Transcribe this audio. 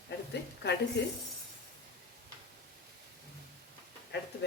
அடுத்து கடுகு, அடுத்து.